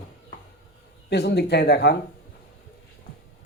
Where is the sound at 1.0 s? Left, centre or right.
Left.